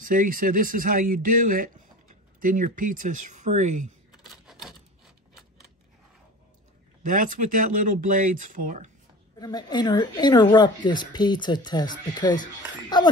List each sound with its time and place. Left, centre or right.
0.0 s speech: right
4.5 s rub: centre
7.0 s speech: right
9.4 s speech: centre